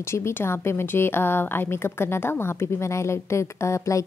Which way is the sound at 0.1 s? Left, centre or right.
Left.